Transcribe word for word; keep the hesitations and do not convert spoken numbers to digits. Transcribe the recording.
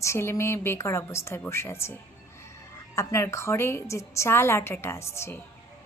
ছেলে মেয়ে বেকার অবস্থায় বসে আছে, আপনার ঘরে যে চাল আটাটা আসছে।